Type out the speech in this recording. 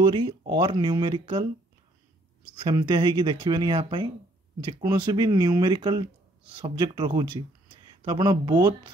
ଅର୍ numerical ସେମିତିଆ ହେଇକି ଦେଖିବେନି। ୟା ପାଇଁ ଯେକୌଣସି ବି ନ୍ୟୁମେରିକାଲ ସବଜେକ୍ଟ ରହୁଛି, ତ ଆପଣ ବୋଥ୍।